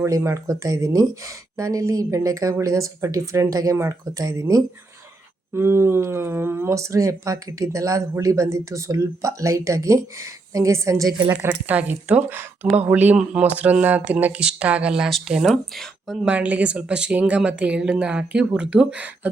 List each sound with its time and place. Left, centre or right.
0.0 s speech: right
5.5 s speech: right
11.3 s speech: right; by 16.1 s centre
16.2 s speech: centre